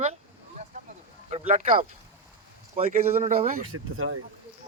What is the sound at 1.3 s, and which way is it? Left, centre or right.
Speech, right.